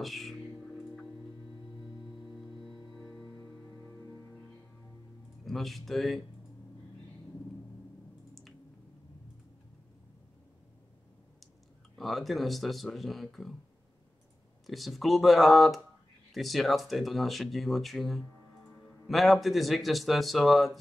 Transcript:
Máš tej. Ale ty nestresuješ nejako. Ty si v klube rád, ty si rád v tejto našej divočine. Merab, ty zvykneš stresovať.